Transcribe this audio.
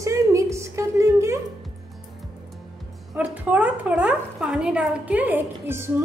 से मिक्स कर लेंगे और थोड़ा थोड़ा पानी डाल के एक स्मूथ।